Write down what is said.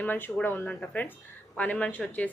మనిషి కూడా ఉందంట ఫ్రెండ్స్. పని మనిషి వచ్చేసి.